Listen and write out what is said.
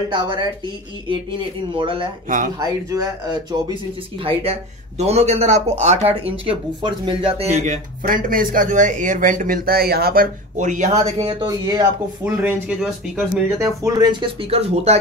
Tower है, TE1818 model है। इसकी हाइट जो है 24 इंच इसकी हाइट है। दोनों के अंदर आपको 8-8 इंच के बूफर्स मिल जाते हैं। फ्रंट में इसका जो है एयर वेंट मिलता है यहाँ पर, और यहाँ देखेंगे तो ये आपको फुल रेंज के जो है स्पीकर्स मिल जाते हैं। फुल रेंज के स्पीकर्स होता।